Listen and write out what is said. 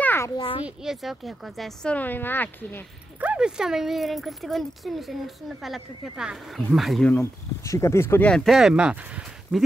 L'aria? Sì, io so che cos'è, sono le macchine. Come possiamo vivere in queste condizioni se nessuno fa la propria parte? Ma io non ci capisco niente, ma mi